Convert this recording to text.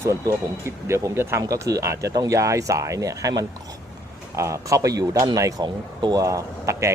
ส่วนตัวผมคิดเดี๋ยวผมจะทำก็คืออาจจะต้องย้ายสายเนี่ยให้มัน เข้าไปอยู่ด้านในของตัวตะแกรง